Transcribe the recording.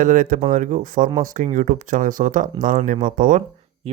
ಎಲ್ಲ ರೈತ ಬಂಧುಗಳಿಗೂ farmers king YouTube ಚಾನಲ್ಗೆ ಸ್ವಾಗತ. ನಾನು ನಿಮ್ಮ ಪವನ್.